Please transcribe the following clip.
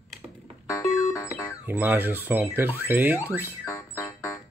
Imagem e som perfeitos.